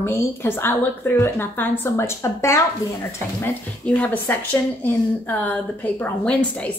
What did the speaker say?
Me, because I look through it and I find so much about the entertainment. You have a section in the paper on Wednesdays.